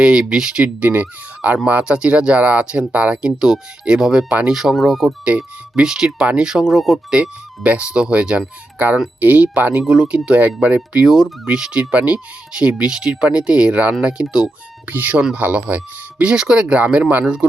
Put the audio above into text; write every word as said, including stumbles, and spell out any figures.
এই বৃষ্টির দিনে। আর মা চাচিরা যারা আছেন তারা কিন্তু এভাবে পানি সংগ্রহ করতে, বৃষ্টির পানি সংগ্রহ করতে ব্যস্ত হয়ে যান, কারণ এই পানিগুলো কিন্তু একবারে পিওর বৃষ্টির পানি। সেই বৃষ্টির পানিতে রান্না কিন্তু ভীষণ ভালো হয়, বিশেষ করে গ্রামের মানুষগুলো।